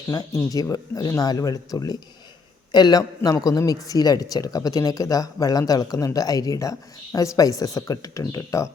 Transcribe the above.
ഇഞ്ചി, ഒരു 4 വെളുത്തുള്ളി എല്ലാം നമുക്കൊന്ന് മിക്സിയിൽ അടിച്ചെടുക്കാം. അപ്പോഴത്തേനൊക്കെ ഇതാ വെള്ളം തിളക്കുന്നുണ്ട്, അരിയിടാം, സ്പൈസസൊക്കെ ഇട്ടിട്ടുണ്ട് കേട്ടോ.